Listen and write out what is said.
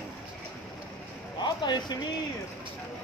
عطا يا سمير.